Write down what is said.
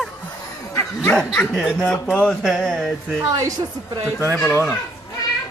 Jedna po deci. Ale išla si preč. To nebolo ono.